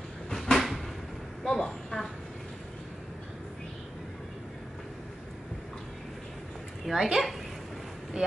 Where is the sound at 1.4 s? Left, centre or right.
Centre.